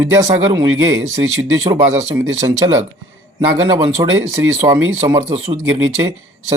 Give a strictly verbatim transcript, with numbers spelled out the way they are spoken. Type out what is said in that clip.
विद्यासागर मुलगे, श्री सिद्धेश्वर बाजार समिती संचालक नागन्ना बनसोडे, श्री स्वामी समर्थ सूत गिरणीचे.